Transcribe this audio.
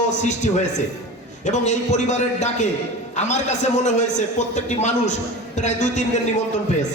সৃষ্টি হয়েছে এবং এই পরিবারের ডাকে আমার কাছে মনে হয়েছে প্রত্যেকটি মানুষ প্রায় 2-3 দিন নিমন্ত্রণ পেয়েছে।